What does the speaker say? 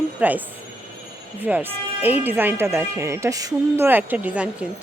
Price. Viewers, এই ডিজাইনটা দেখেন, এটা সুন্দর একটা ডিজাইন কিন্তু।